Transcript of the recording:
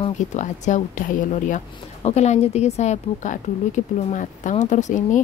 gitu aja udah ya lur ya. Oke, lanjut, ini saya buka dulu, ini belum matang. Terus ini.